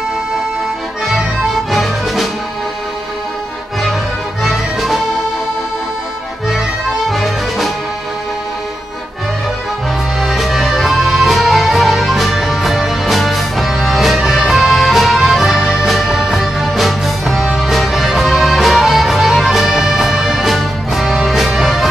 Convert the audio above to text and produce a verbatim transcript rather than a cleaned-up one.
(no speech)